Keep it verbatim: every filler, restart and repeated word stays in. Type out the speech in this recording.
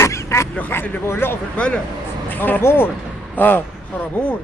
اللي خ... اللي بيولعوا في البلد خربوه. آه. خربوه.